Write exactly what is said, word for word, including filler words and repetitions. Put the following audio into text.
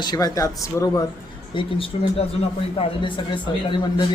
शिवाय त्याचबरोबर एक इन्स्ट्रुमेंट अजून आपण इथं आलेले सगळे सहकारी मंडळी.